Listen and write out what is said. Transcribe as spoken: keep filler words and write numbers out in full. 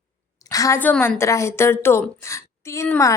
हा जो मंत्र आहे तर तो तीन माळ.